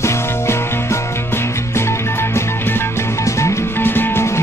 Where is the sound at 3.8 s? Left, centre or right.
Left.